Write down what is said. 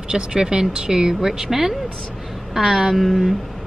Just driven to Richmond.